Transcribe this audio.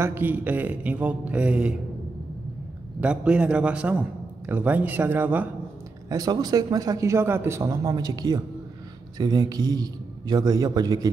Aqui em volta, dá play na gravação, ó. Ela vai iniciar a gravar. É só você começar aqui a jogar, pessoal. Normalmente aqui, ó. Você vem aqui, joga aí, ó. Pode ver que ele